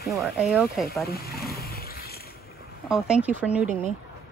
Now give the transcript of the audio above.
You are a-okay, buddy. Oh, thank you for nuding me.